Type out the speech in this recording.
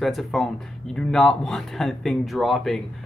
Expensive phone. You do not want that thing dropping.